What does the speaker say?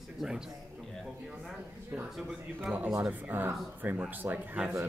Right. A lot of frameworks like have a